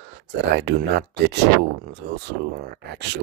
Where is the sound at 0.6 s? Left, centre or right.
Right.